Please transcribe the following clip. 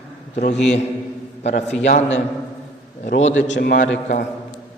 Дорогі парафіяни, родичі Марика,